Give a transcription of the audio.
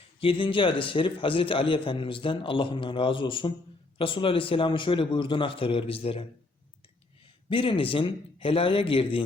7. hadis-i şerif Hazreti Ali Efendimiz'den, Allah ondan razı olsun, Resulullah Aleyhisselam'ın şöyle buyurduğunu aktarıyor bizlere. Birinizin helaya girdiğinde